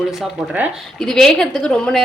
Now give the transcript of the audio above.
முழுசாக போடுறேன். இது வேகிறதுக்கு ரொம்ப நேரம்.